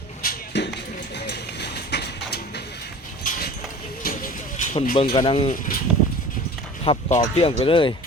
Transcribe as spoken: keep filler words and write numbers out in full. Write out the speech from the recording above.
คนเบิ่งก็นั่ง ทับต่อเพียงไปเลย